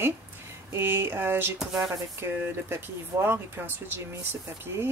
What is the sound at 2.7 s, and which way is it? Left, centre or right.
Speech, right.